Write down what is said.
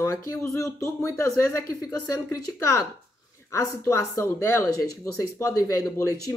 Aqui os YouTube muitas vezes é que fica sendo criticado. A situação dela, gente, que vocês podem ver aí no boletim.